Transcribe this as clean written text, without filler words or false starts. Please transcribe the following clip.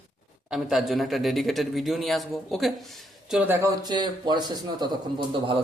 আমি তার জন্য একটা ডেডিকেটেড ভিডিও নিয়ে আসবো। ওকে, চলো, দেখা হচ্ছে পরের সেশনে। ততক্ষণ পর্যন্ত ভালো।